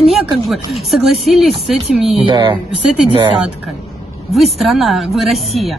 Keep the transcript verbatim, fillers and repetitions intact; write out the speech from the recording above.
Как бы согласились с этими, Да, с этой да. десяткой. Вы страна, вы Россия.